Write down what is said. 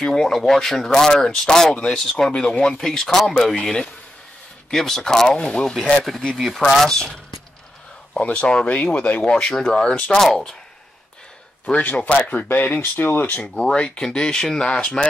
If you're wanting a washer and dryer installed in this, it's going to be the one-piece combo unit. Give us a call. We'll be happy to give you a price on this RV with a washer and dryer installed. Original factory bedding still looks in great condition. Nice mat.